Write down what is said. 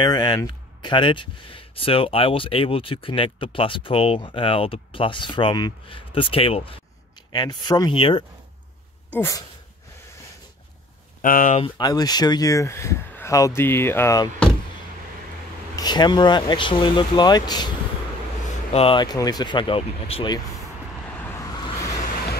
And cut it, so I was able to connect the plus pole, or the plus from this cable. And from here, oof, I will show you how the camera actually looked like. I can leave the trunk open actually.